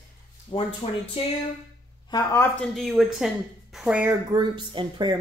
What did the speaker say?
122. How often do you attend prayer groups and prayer